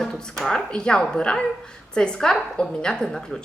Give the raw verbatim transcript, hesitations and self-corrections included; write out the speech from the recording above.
Тут скарб, і я обираю цей скарб обміняти на ключ.